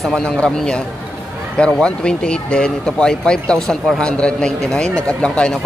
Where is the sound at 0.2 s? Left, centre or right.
Centre.